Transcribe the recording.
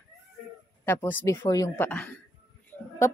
Tapos before yung paa.